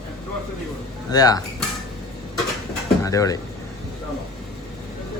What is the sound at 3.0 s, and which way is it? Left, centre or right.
Speech, centre.